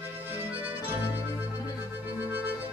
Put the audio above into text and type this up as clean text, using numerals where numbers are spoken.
(no speech)